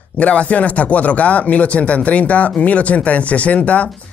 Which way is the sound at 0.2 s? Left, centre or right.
Left.